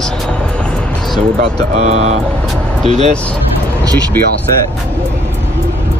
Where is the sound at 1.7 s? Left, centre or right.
Right.